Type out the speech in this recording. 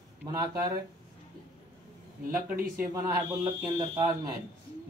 बनाकर लकड़ी से बना है बल्ब के अंदर ताजमहल।